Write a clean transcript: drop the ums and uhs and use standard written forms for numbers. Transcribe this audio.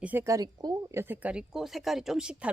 이 색깔 있고 이 색깔 있고 색깔이 좀씩.